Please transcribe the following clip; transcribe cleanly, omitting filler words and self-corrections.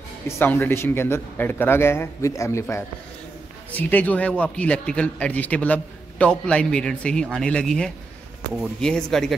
इस sound addition के अंदर ऐड करा गया है विद एम्पलीफायर। सीटें जो है वो आपकी इलेक्ट्रिकल एडजस्टेबल अब top line variant से ही आने लगी है। और ये है इस गाड़ी का।